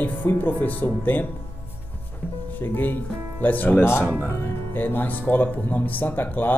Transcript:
Fui professor um tempo, cheguei a lecionar, né? Na escola por nome Santa Clara.